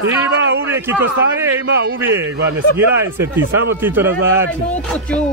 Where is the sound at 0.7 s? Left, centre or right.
Centre.